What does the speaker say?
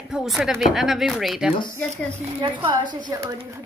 Pose, der vinder, når vi rater dem. Jeg skal også Jeg tror også, jeg siger 8.